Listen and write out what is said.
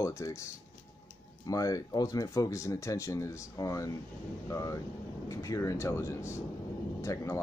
Politics. My ultimate focus and attention is on computer intelligence, technological.